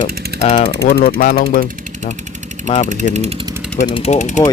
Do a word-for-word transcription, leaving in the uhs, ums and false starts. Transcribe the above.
อ่าวนรถมาลองเบิ่งเนาะ มาเห็นเพิ่นองโกองโก.